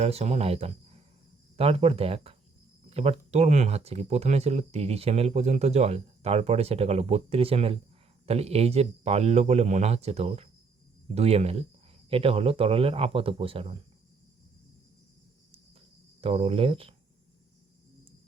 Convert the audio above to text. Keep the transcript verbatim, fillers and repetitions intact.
সমান আয়তন। তারপর দেখ, এবার তোর মনে হচ্ছে কি, প্রথমে ছিল তিরিশ এমএল পর্যন্ত জল, তারপরে সেটা গেল বত্রিশ এমএল। তাহলে এই যে বাড়লো বলে মনে হচ্ছে তোর দুই এমএল, এটা হলো তরলের আপাত প্রসারণ, তরলের।